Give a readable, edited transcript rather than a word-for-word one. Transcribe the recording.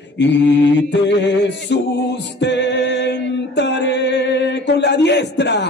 Y te sustentaré con la diestra.